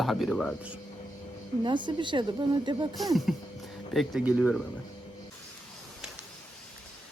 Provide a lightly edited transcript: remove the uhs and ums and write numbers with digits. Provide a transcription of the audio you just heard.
Haberi vardır. Nasıl bir şeydi, bana de bakayım. Bekle, geliyorum hemen.